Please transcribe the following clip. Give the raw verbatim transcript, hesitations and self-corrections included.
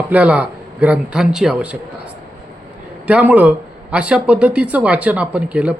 आपल्याला ग्रंथांची आवश्यकता असते. त्यामुळं अशा पद्धतीचं वाचन आपण केलं.